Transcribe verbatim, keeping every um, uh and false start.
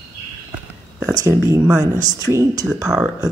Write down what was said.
That's going to be minus three to the power of